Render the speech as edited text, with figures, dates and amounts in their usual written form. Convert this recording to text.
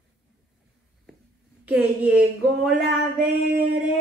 Que llegó la Bere.